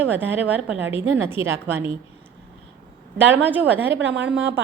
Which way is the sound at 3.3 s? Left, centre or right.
Centre.